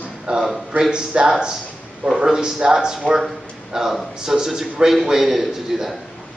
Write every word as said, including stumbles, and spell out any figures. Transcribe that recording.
Uh, great stats or early stats work. Um, so, so it's a great way to, to do that.